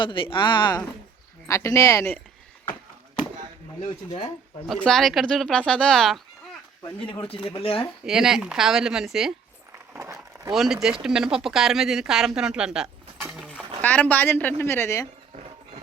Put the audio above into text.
పోతుంది. అట్టనే అని. మళ్ళీ వచ్చిందా? ఒకసారి ఇక్కడ చూడు ప్రసాద్. పంజిని కూడా వచ్చింది మళ్ళీ. ఏనే కావాలి మనిషి. ఓన్లీ జస్ట్ మినపప్పు కారమే దీని కారం తినట్లంట. కారం బాగా తింటారంటే మీరు అది.